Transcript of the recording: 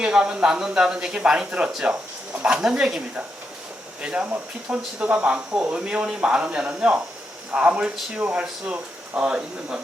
가면 낫는다는 얘기 많이 들었죠. 맞는 얘기입니다. 왜냐하면 피톤치드가 많고 음이온이 많으면은요, 암을 치유할 수 있는 겁니다.